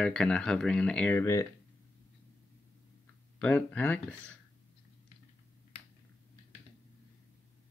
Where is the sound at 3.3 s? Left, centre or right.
Centre.